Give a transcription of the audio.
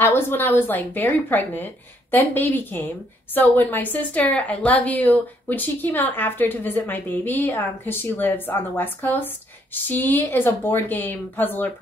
That was when I was like very pregnant. Then baby came. So when my sister, I love you, when she came out after to visit my baby, because she lives on the West Coast, she is a board game puzzler.